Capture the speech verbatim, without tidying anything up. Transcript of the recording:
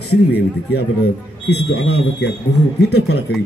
සිදුවේවිද කියා අපට කිසිදු අනාවැකියක් බොහෝ විට පළ කිරීම.